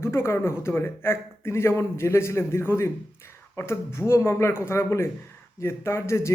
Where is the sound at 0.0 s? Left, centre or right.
Left.